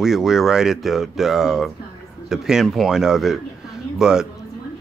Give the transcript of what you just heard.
We're right at the pinpoint of it, but.